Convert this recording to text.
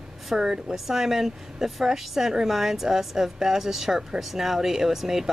Furred with Simon. The fresh scent reminds us of Baz's sharp personality. It was made by